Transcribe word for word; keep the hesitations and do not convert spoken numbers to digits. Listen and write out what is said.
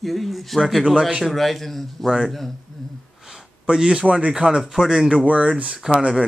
You, you, some people like to Recollection? write and Right. don't. But you just wanted to kind of put into words kind of an